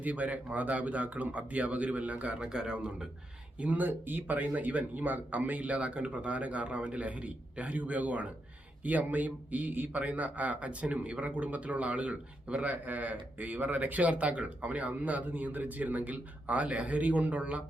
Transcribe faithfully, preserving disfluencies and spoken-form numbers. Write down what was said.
വരെ മാതാപിതാക്കളും അധ്യാപകരും എല്ലാം കാരണക്കാരാവുന്നുണ്ട്. ഇന്ന് ഈ പറയുന്ന ഇവൻ ഈ അമ്മയില്ലാതാക്കാൻ ഒരു പ്രധാന കാരണം അവന്റെ ലഹരി ലഹരി ഉപയോഗമാണ്. ഈ അമ്മയും ഈ ഈ പറയുന്ന അച്ഛനും ഇവരുടെ കുടുംബത്തിലുള്ള ആളുകൾ, ഇവരുടെ ഇവരുടെ രക്ഷകർത്താക്കൾ അവനെ അന്ന് അത് നിയന്ത്രിച്ചിരുന്നെങ്കിൽ ആ ലഹരി കൊണ്ടുള്ള.